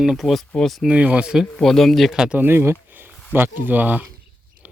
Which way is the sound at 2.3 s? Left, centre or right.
Right.